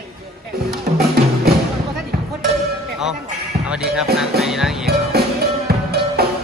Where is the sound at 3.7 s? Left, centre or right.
Centre.